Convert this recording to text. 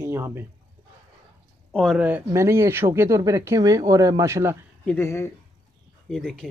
यहाँ पे। और मैंने ये शौक़िया तौर पे रखे हुए हैं और माशाल्लाह ये देखें।